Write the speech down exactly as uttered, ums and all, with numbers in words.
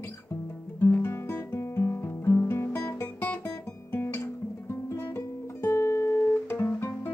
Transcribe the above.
(no speech)